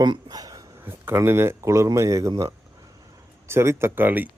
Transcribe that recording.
അപ്പം കണ്ണിന് കുളിർമയേകുന്ന ചെറി തക്കാളി.